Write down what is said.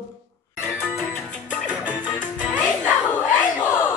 إنه.